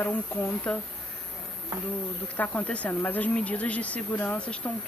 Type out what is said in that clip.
Conta do que está acontecendo, mas as medidas de segurança estão.